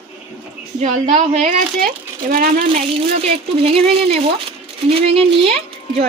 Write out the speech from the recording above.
জল দেওয়া হয়ে গেছে। এবার আমরা ম্যাগিগুলোকে একটু ভেঙে ভেঙে নেব। ভেঙে ভেঙে নিয়ে জল।